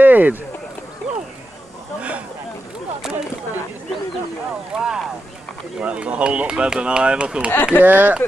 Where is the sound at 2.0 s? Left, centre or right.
Right.